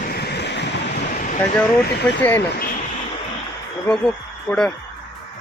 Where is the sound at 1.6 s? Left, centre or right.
Centre.